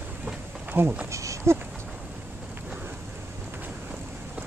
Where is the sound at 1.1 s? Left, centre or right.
Right.